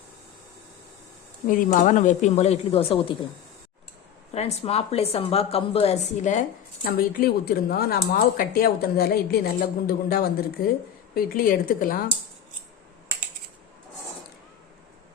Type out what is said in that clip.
மீதி மாவை நம்ம எப்பயும் போல் இட்லி தோசை ஊற்றிக்கலாம். ஃப்ரெண்ட்ஸ், மாப்பிள்ளை சம்பா கம்பு அரிசியில் நம்ம இட்லி ஊற்றிருந்தோம். நான் மாவு கட்டியாக ஊற்றுனதால இட்லி நல்லா குண்டு குண்டாக வந்திருக்கு. இப்போ இட்லி எடுத்துக்கலாம்.